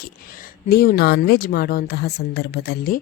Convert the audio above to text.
ನೀವು non veg ಮಾಡುವಂತಹ ಸಂದರ್ಭದಲ್ಲಿ.